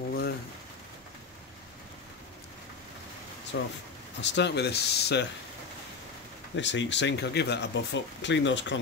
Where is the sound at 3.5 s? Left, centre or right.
Left.